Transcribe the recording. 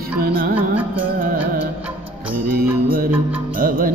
ವಿಶ್ವನಾಥ ಕರೆಯುವರು ಅವನ.